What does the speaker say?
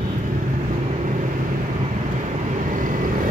(no speech)